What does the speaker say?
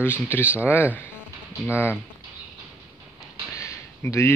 Нахожусь внутри сарая на ДИ.